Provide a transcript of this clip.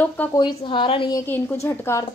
लोग का कोई सहारा नहीं है कि इनको झटकार।